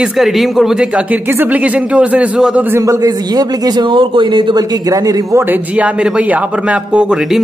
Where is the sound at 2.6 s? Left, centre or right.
Right.